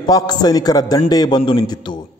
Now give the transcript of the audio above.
ಪಾಕ್ ಸೈನಿಕರ ದಂಡೇ ಬಂದು ನಿಂತಿತ್ತು.